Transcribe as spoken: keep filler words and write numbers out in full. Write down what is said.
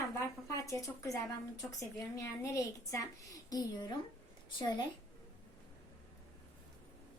Var papatya, çok güzel. Ben bunu çok seviyorum. Yani nereye gitsem giyiyorum. Şöyle.